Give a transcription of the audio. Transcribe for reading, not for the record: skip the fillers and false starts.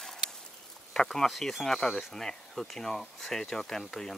たくましい姿ですね。フキの成長点という。